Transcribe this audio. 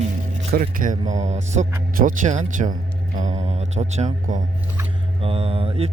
그렇게 뭐 썩 좋지 않죠. 좋지 않고.